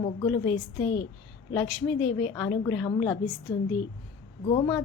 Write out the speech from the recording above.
ముగ్గులు వేస్తే లక్ష్మీదేవి అనుగ్రహం లభిస్తుంది. గోమాత.